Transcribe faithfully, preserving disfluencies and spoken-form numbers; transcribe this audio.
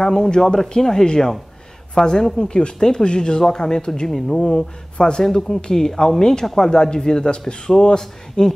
A mão de obra aqui na região, fazendo com que os tempos de deslocamento diminuam, fazendo com que aumente a qualidade de vida das pessoas.